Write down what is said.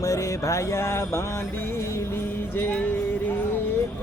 રે ભાયા બાંધી લીજે રે.